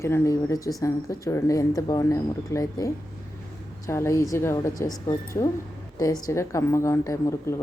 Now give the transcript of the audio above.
ఓకేనండి, ఈ వీడియో చూసినందుకు. చూడండి ఎంత బాగున్నాయి మురుకులు అయితే. చాలా ఈజీగా కూడా చేసుకోవచ్చు, టేస్టీగా కమ్మగా ఉంటాయి మురుకులు.